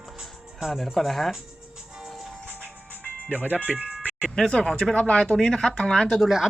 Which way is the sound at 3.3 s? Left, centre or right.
Right.